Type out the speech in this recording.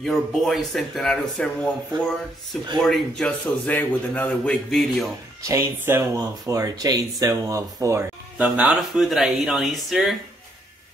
Your boy Centenario 714 supporting Just Jose with another week video. Chain 714, Chain 714. The amount of food that I eat on Easter,